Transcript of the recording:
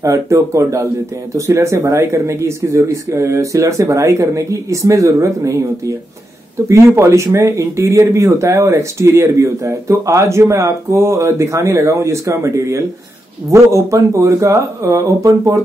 Top coat डाल देते हैं। तो सीलर से भराई करने की सीलर से भराई करने की इसमें जरूरत नहीं होती है। तो पीयू पॉलिश में इंटीरियर भी होता है और एक्सटीरियर भी होता है। तो आज जो मैं आपको दिखाने लगा हूं जिसका मटेरियल, वो ओपन पोर